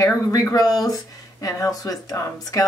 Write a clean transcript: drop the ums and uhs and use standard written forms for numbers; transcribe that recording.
Hair regrowth and helps with scalp.